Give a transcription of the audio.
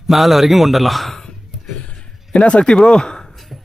மேலே வரைக்கும் கொண்டு வரலாம். என்ன சக்தி ப்ரோ?